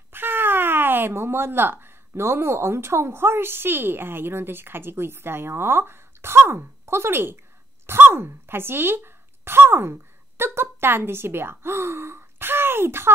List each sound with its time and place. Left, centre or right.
0.1 s speech: right